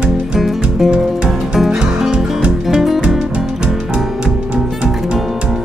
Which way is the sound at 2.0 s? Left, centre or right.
Centre.